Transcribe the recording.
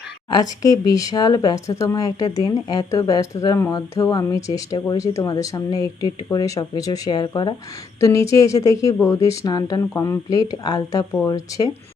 আজকে বিশাল ব্যস্ততম একটা দিন, এত ব্যস্ততার মধ্যেও আমি চেষ্টা করেছি তোমাদের সামনে একটু একটু করে সব কিছু শেয়ার করা। তো নিচে এসে দেখি বৌদির স্নান টান কমপ্লিট, আলতা পরছে।